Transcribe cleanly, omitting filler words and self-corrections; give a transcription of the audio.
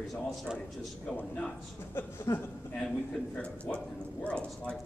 All started just going nuts. And we couldn't figure out what in the world. It's like.